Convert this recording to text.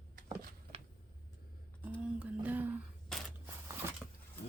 Oh, ang ganda.